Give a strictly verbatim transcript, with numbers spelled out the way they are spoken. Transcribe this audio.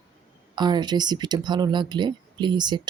আর রেসিপিটা ভালো লাগলে প্লিজ একটা।